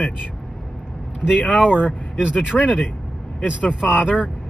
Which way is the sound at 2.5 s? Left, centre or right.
Centre.